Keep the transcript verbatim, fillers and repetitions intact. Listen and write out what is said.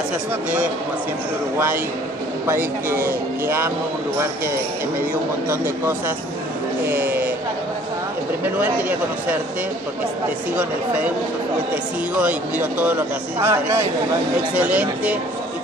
Gracias a ustedes, como siempre, Uruguay, un país que, que amo, un lugar que, que me dio un montón de cosas. Eh, en primer lugar quería conocerte, porque te sigo en el Facebook, Sofía, te sigo y miro todo lo que haces, me parece excelente. Y